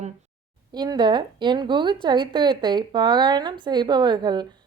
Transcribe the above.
இந்த என் குரு சரித்திரத்தை பாராயணம் செய்பவர்கள்.